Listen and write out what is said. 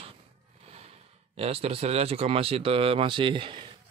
Ya, setir-setirnya juga masih.